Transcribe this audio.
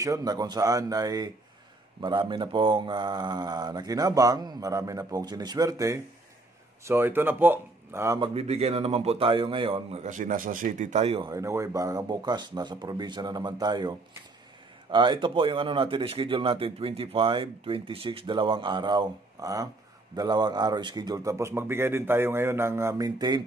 Na kung saan ay marami na pong nakinabang, marami na pong siniswerte. So ito na po, magbibigay na naman po tayo ngayon kasi nasa city tayo. Anyway, baka bukas nasa probinsya na naman tayo. Ito po yung ano natin, schedule natin, 25, 26, dalawang araw. Dalawang araw schedule. Tapos magbigay din tayo ngayon ng maintain.